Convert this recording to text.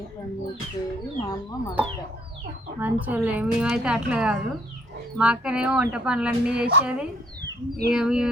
పని చేసేది మా అమ్మ, మా అక్క. మంచోళ్ళే. మేమైతే అట్లా కాదు. మా అక్కనేమో వంట పనులన్నీ చేసేది. ఇక మేము.